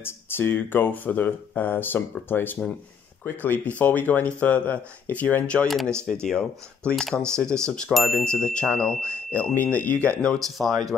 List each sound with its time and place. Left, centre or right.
0.0 s speech: left; by 7.9 s centre
7.9 s speech: centre
8.2 s speech: centre
10.2 s speech: centre